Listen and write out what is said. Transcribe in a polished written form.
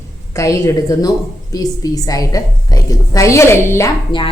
കയ്യിലെടുക്കുന്നു, piece പീസായിട്ട് തയ്ക്കുന്നു. തയ്യലെല്ലാം ഞാൻ.